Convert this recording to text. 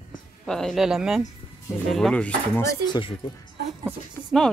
Bah, il a la même. Il est là. Voilà, justement, c'est pour ça que je veux pas. Non.